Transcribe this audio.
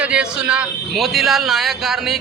చేస్తున్న మోతీలాల్ నాయక్ గారిని.